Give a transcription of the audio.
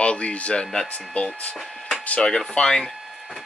All these nuts and bolts. So I got to find.